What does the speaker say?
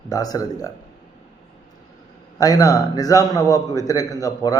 దాశరథి గారు. ఆయన నిజాం నవాబ్కు వ్యతిరేకంగా.